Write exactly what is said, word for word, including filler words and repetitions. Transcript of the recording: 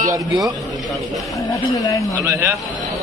હજાર ગયો. હાલો હે.